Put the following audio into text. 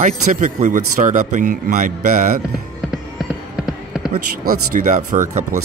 I typically would start upping my bet, which let's do that for a couple of